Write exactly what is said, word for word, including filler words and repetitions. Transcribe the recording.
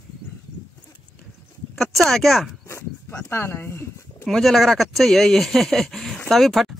कच्चा है क्या? पता नहीं, मुझे लग रहा कच्चा ही है ये। तभी फट।